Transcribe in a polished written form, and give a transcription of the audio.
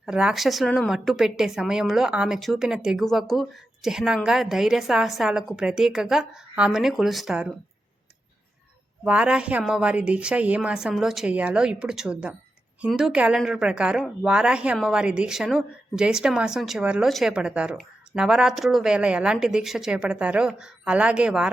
రాక్షసులను మట్టుపెట్టే సమయంలో ఆమె చూపిన తెగువకు చిహ్నంగా, ధైర్యసాహసాలకు ప్రతీకగా ఆమెను కొలుస్తారు. వారాహి అమ్మవారి దీక్ష ఏ మాసంలో చేయాలో ఇప్పుడు చూద్దాం. హిందూ క్యాలెండర్ ప్రకారం వారాహి అమ్మవారి దీక్షను జ్యేష్ఠ మాసం చివరిలో చేపడతారు. నవరాత్రుల వేళ ఎలాంటి దీక్ష చేపడతారో అలాగే.